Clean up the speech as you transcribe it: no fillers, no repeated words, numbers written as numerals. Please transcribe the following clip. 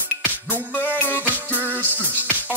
No matter the distance.